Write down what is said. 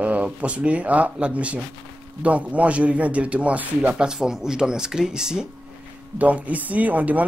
postuler à l'admission. Donc moi, je reviens directement sur la plateforme où je dois m'inscrire ici. Donc ici, on demande.